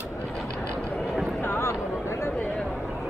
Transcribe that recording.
Cavolo, quello è vero.